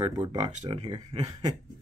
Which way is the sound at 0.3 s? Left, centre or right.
Right.